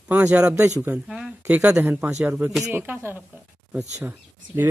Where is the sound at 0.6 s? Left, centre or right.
Right.